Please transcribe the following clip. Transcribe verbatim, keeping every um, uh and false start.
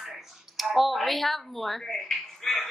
Oh, we have more.